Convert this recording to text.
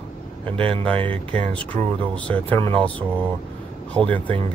and then I can screw those terminals or holding thing.